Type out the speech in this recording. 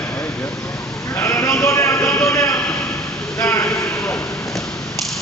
No, no, don't go down, don't go down. Time.